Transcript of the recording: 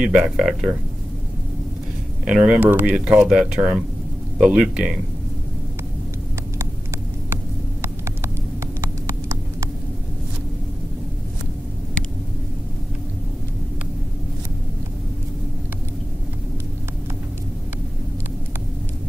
Feedback factor. And remember, we had called that term the loop gain.